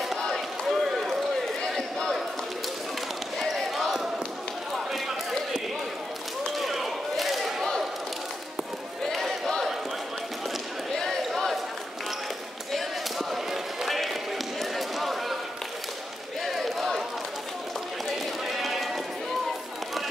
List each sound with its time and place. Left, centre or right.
0.0 s run: centre
3.3 s basketball bounce: centre
6.5 s a sound: centre
11.0 s basketball bounce: centre
12.7 s basketball bounce: centre
16.4 s crowd: centre
18.6 s sheep: centre